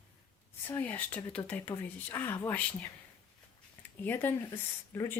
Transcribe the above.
Co jeszcze by tutaj powiedzieć? A, właśnie. Jeden z ludzi